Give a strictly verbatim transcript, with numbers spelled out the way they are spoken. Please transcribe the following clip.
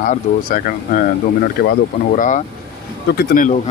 हर दो सेकंड दो मिनट के बाद ओपन हो रहा, तो कितने लोग।